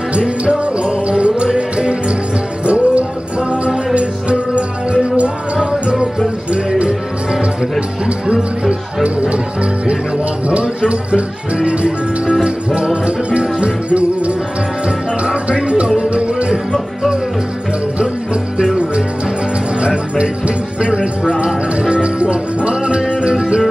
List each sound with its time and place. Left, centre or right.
0.2 s music: right
1.0 s music: right
5.6 s music: right
8.3 s speech: right
9.3 s speech: right
12.9 s music: right
15.4 s music: right
17.9 s music: right
20.2 s music: right